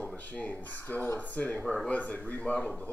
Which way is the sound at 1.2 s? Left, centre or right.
Left.